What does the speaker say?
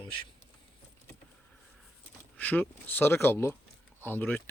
Şu sarı kablo Android.